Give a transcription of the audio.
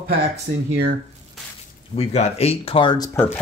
Packs in here. We've got 8 cards per pack.